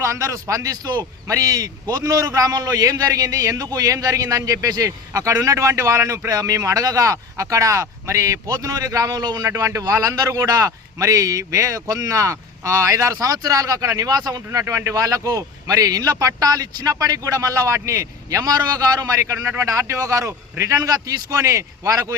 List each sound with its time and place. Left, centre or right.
0.0 s a man's voice: right
1.3 s a man's voice: right
9.5 s a man's voice: right
19.5 s a man's voice: right